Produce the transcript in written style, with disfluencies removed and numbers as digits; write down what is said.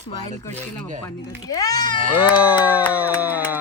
Smile cut केला पप्पांनी त्याचा. ओ.